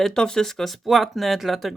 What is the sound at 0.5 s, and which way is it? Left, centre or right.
Speech, centre.